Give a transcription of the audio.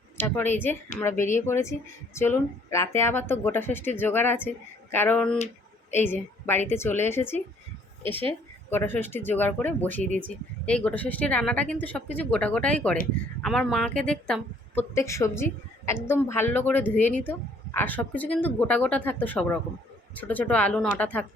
তারপরে এই যে আমরা বেরিয়ে পড়েছি। চলুন, রাতে আবার তো গোটা ষষ্ঠীর জোগাড় আছে, কারণ এই যে বাড়িতে চলে এসেছি, এসে গোটা ষষ্ঠীর জোগাড় করে বসিয়ে দিয়েছি। এই গোটা ষষ্ঠীর রান্নাটা কিন্তু সব কিছু গোটা গোটাই করে। আমার মাকে দেখতাম প্রত্যেক সবজি একদম ভালো করে ধুয়ে নিত, আর সব কিছু কিন্তু গোটা গোটা থাকতো, সব রকম ছোটো ছোটো আলু নটা থাকতো।